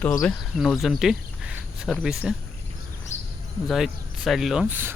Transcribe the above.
হবে নৌযানটি সার্ভিসে। Zahid child launch.